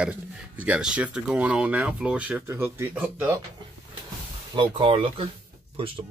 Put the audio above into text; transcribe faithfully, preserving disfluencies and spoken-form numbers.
He's got a shifter going on now, floor shifter hooked it, hooked up. Flow car looker. Push the